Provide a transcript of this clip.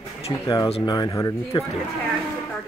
2,950.